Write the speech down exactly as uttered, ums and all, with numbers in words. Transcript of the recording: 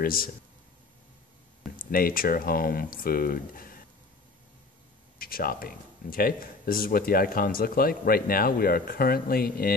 Nature, home, food, shopping. Okay, this is what the icons look like. Right now we are currently in.